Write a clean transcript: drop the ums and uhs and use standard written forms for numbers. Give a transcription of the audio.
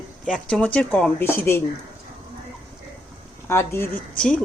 এক চামচের কম, বেশি দেইনি। আর দিয়ে দিচ্ছি।